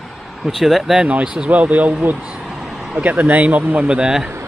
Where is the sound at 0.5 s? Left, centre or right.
Centre.